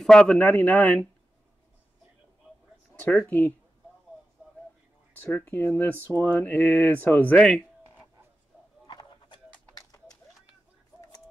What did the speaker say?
5 of 99. Turkey. Turkey in this one is Jose.